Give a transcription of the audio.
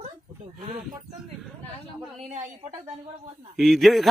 నేను ఈ పుట్టకు దాన్ని కూడా పోతున్నా. ఈ.